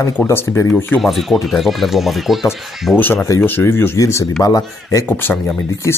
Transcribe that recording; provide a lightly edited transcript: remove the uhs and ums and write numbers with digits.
Κοντά στην περιοχή, ομαδικότητα εδώ, πνεύμα ομαδικότητας, μπορούσε να τελειώσει ο ίδιος, γύρισε την μπάλα, έκοψαν οι αμυντικοί.